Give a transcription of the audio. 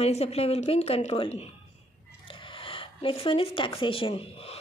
Money supply will be in control. Next one is taxation.